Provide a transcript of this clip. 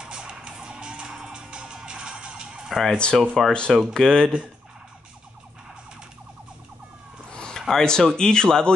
All right, so far so good. All right, so each level